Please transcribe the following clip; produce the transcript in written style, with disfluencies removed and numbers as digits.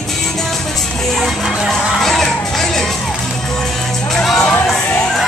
Bailen, bailen.